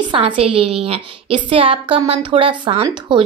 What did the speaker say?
सांसें लेनी है। इससे आपका मन थोड़ा शांत हो।